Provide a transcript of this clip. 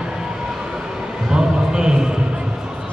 Балл поставили.